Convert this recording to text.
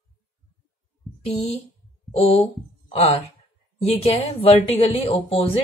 POR, ये क्या है? Vertically opposite.